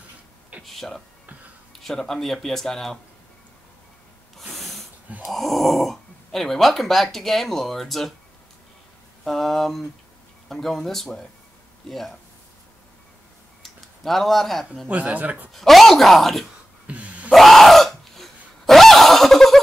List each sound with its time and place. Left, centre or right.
0.7 s speech: centre
4.4 s snort: centre
5.3 s speech: centre
9.2 s speech: centre
13.6 s a sound: centre
14.9 s speech: right
15.5 s speech: centre
16.8 s gasp: right
17.3 s screaming: centre